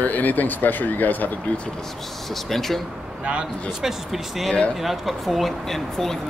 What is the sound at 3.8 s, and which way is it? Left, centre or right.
Speech, centre.